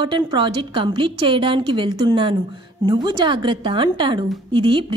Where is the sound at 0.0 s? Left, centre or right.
Centre.